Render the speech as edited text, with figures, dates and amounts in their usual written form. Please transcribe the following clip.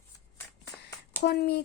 คนมี